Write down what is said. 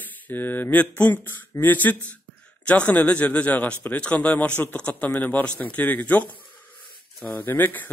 Медпункт, мечит жакын эле жерде жайгашыптыр. Эч кандай маршруттук каттам менен барыштын кереги жок. Демек.